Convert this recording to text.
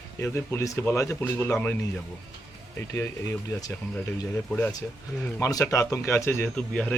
এই অবধি পুলিশকে বলা হয়েছে, পুলিশ বললো আমরা নিয়ে যাবো। এই অবধি আছে। এখন গাড়িটা ওই জায়গায় পড়ে আছে। মানুষ একটা আতঙ্কে আছে, যেহেতু বিহারে।